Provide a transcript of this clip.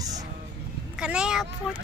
Can I have 4?